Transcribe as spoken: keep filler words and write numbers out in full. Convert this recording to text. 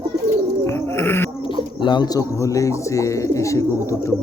লাল চোখ হলেই যে সে কবুতরটা।